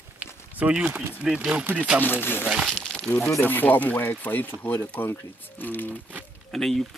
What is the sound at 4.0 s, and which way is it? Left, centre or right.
Speech, left.